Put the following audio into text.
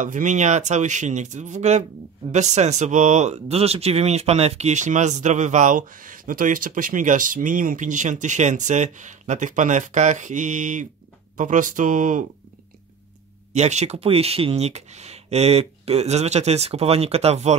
Wymienia cały silnik. To w ogóle bez sensu, bo dużo szybciej wymienisz panewki, jeśli masz zdrowy wał, no to jeszcze pośmigasz minimum 50 tysięcy na tych panewkach i po prostu jak się kupuje silnik, zazwyczaj to jest kupowanie kota w worku.